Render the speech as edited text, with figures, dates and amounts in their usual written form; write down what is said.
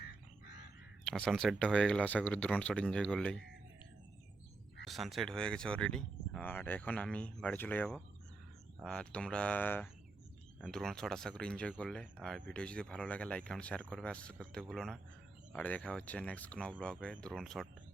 আর সানসেটটা হয়ে গেলে আশা করি drone shot enjoy করলেই। সানসেট হয়ে গেছে অলরেডি। আর এখন আমি বাড়ি চলে যাব। আর তোমরা ড্রোন শট আশা করি এনজয় করলে। আর ভিডিও যদি ভালো লাগে like comment share করবে, আশা করতে ভুলো না। আর দেখা হচ্ছে নেক্সট কোনো ব্লগে ড্রোন শট।